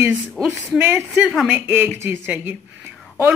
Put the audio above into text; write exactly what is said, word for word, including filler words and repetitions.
उसमें सिर्फ हमें एक चीज़ चाहिए। और।